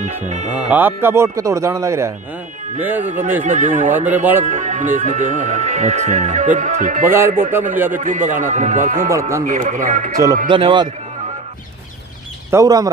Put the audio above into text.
अच्छा। हाँ। आपका वोट के तोड़ जाना लग रहा है? हैं? मैं तो रमेश ने दूंगा, मेरे बालक दिनेश ने देवा है। अच्छा, फिर बगैर वोटा में लिया क्यों बगाना अपने बाल, क्यों बड़कन रोक रहा। चलो धन्यवाद। ताऊ राम।